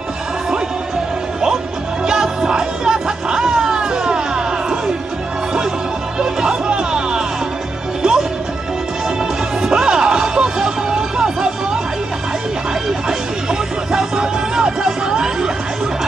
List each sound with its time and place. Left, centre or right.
2.0 s music: centre
6.1 s music: centre
9.6 s music: centre
13.5 s music: centre